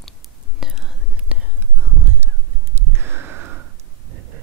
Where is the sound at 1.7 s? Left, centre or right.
Right.